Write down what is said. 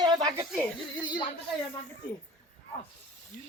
என் தங்கச்சி. வந்துட்டா என் தங்கச்சி.